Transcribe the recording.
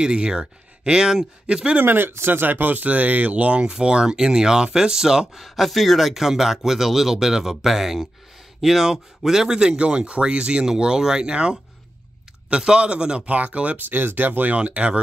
Here. And it's been a minute since I posted a long form in the office, so I figured I'd come back with a little bit of a bang. You know, with everything going crazy in the world right now, the thought of an apocalypse is definitely on